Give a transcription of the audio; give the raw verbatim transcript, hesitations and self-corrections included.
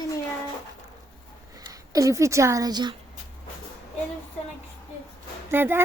Ya. Elif'i çağıracağım. Elif sana küstü. Neden?